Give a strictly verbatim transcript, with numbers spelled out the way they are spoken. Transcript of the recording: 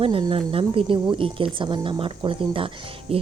ನನ್ನ ನಂಬಿ ನೀವು ಈ ಕೆಲಸವನ್ನು ಮಾಡ್ಕೊಳ್ಳೋದ್ರಿಂದ.